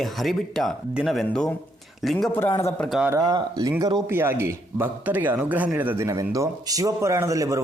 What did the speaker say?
ಹರಿಬಿಟ್ಟ ದಿನವೆಂದು, ಲಿಂಗಪುರಾಣದ ಪ್ರಕಾರ ಲಿಂಗರೂಪಿಯಾಗಿ ಭಕ್ತರಿಗೆ ಅನುಗ್ರಹ ನೀಡಿದ ದಿನವೆಂದು, ಶಿವಪುರಾಣದಲ್ಲಿ ಬರುವ.